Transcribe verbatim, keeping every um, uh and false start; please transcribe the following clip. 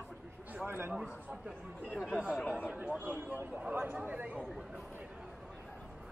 Ouais, la nuit, c'est super.